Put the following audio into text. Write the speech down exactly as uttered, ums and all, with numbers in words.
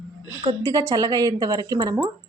ఇది కొద్దిగా చల్లగా అయ్యేంత వరకు మనము.